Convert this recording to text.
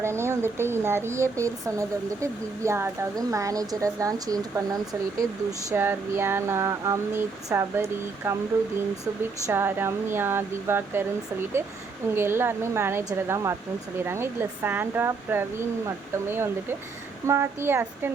உடனே வந்துட்டு நிறைய பேர் சொன்னது வந்துட்டு திவ்யா, அதாவது மேனேஜரை தான் சேஞ்ச் பண்ணணும்னு சொல்லிட்டு துஷார், வியானா, அமித், சபரி, கம்ருதீன், சுபிக்ஷா, ரம்யா, திவாகர்னு சொல்லிட்டு இவங்க எல்லாருமே மேனேஜரை தான் மாற்றணும்னு சொல்லிடுறாங்க. இதில் சாண்ட்ரா, பிரவீன் மட்டுமே வந்துட்டு மாற்றி அசிஸ்டன்ட்.